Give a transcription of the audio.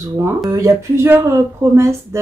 Il y a plusieurs promesses.